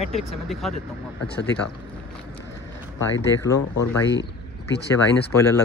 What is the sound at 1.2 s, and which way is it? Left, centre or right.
Speech, left.